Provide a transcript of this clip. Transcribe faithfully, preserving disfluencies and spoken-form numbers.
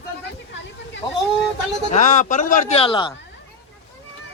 हा, परत वरती आला.